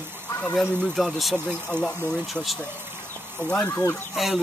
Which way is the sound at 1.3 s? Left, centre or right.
Centre.